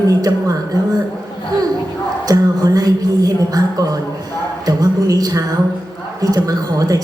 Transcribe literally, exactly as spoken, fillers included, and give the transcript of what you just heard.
มีจังหวะแล้วว่า เจ้าเขาไล่พี่ให้ไปพักก่อน แต่ว่าพรุ่งนี้เช้า พี่จะมาขอแต่